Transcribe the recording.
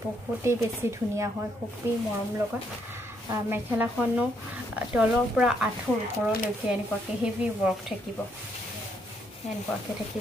বহুতেই বেছি ধুনীয়া হয়, খুবেই মৰম লগা। মেখেলাখনো তলৰ পৰা আঁঠুৰ ওপৰলৈকে এনেকুৱাকৈ হেভি ৱৰ্ক থাকিব, এনেকুৱাকৈ থাকিব।